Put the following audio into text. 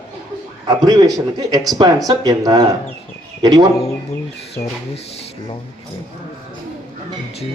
அப்ரிவேஷனுக்கு expansion என்ன? Anyone? Global Service Launch.